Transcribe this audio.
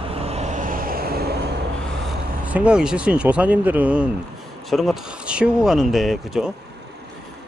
생각 있으신 조사님들은 저런 거 다 치우고 가는데, 그죠?